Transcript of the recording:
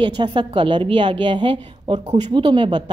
अच्छा सा कलर भी आ गया है और खुशबू तो मैं बता।